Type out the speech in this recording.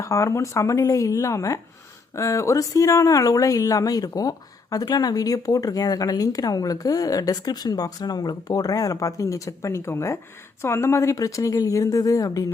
Hormone சமநிலை இல்லாமல் ஒரு சீரான அளவில் இல்லாமல் இருக்கும். அதுக்கெலாம் நான் வீடியோ போட்டிருக்கேன். அதுக்கான லிங்க் நான் உங்களுக்கு டெஸ்கிரிப்ஷன் பாக்ஸில் நான் உங்களுக்கு போடுறேன். அதில் பார்த்து நீங்கள் செக் பண்ணிக்கோங்க. ஸோ அந்த மாதிரி பிரச்சனைகள் இருந்தது அப்படின்னா.